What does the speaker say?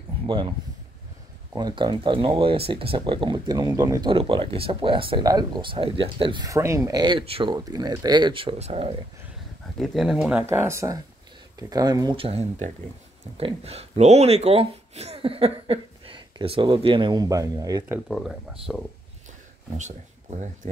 Bueno, con el calentador no voy a decir que se puede convertir en un dormitorio, pero aquí se puede hacer algo, ¿sabes? Ya está el frame hecho, tiene techo, ¿sabes? Aquí tienes una casa que cabe mucha gente aquí, ¿ok? Lo único que solo tiene un baño, ahí está el problema. So, no sé, puedes.